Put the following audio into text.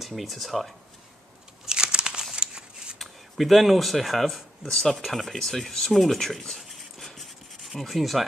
Meters high. We then also have the subcanopy, so smaller trees. And things like